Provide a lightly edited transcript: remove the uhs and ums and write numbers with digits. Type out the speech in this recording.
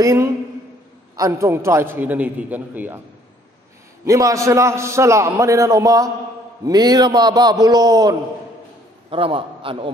In an tawngtai thin a ni tih kan hria. Nimahsela, salah manin an awm a, mi ramah Babulon ramah an awm.